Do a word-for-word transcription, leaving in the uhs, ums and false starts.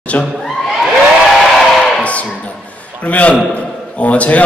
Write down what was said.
그렇죠? 그렇습니다. 그러면 어, 제가.